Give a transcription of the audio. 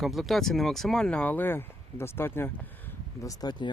Комплектація не максимальна, але достатньо.